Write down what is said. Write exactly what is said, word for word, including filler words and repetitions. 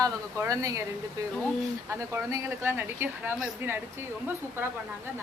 அவங்க குழந்தைங்க ரெண்டு பேரும், அந்த குழந்தைங்களுக்கெல்லாம் நடிக்க வராம எப்படி நடிச்சு ரொம்ப சூப்பரா பண்ணாங்க.